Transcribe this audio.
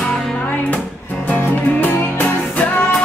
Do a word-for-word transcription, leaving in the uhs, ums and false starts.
Online. Give me a sign.